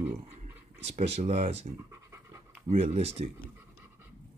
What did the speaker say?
Specialize in realistic.